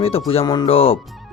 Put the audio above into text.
তো পূজা মণ্ডপ।